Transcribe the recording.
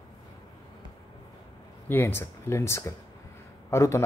A answer லென்ஸ்கள். 61.